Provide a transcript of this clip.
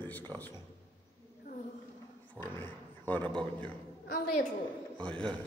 This castle for me. What about you? A little. Oh yeah.